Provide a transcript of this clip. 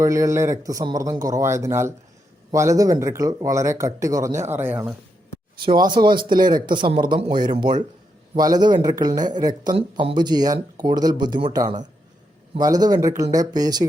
രക്തസമ്മർദ്ദം കുറവായതിനാൽ വലത് വെൻട്രിക്കിൾ വളരെ കട്ടി കുറഞ്ഞ അറയാണ്. ശ്വാസകോശത്തിലെ രക്തസമ്മർദ്ദം ഉയരുമ്പോൾ വലത് വെൻട്രിക്കിളിന് രക്തം പമ്പ് ചെയ്യാൻ കൂടുതൽ ബുദ്ധിമുട്ടാണ്. വലത് വെൻട്രിക്കിളിൻ്റെ പേശികൾ.